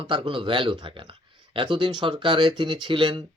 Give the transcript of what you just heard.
তার কোনো ভ্যালু থাকে না। এতদিন সরকারে তিনি ছিলেন।